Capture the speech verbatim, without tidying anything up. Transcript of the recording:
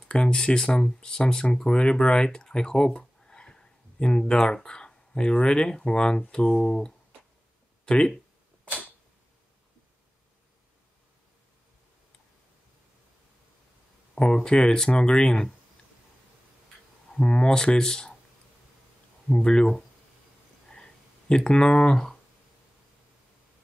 Can see some something very bright, I hope, in dark. Are you ready? One, two, three. Okay, it's not green. Mostly it's blue. It no.